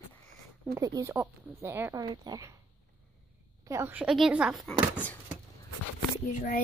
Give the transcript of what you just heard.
And put you up there or there. Okay, I'll shoot against that fence. Put you right.